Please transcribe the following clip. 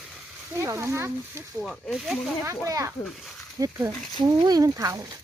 ดอกน้ำมันเห็ดปวกเอ๊ะมันเห็ดปวกเห็ดผึ่ง เฮ็ดเพิ่งอุ้ยมันเถา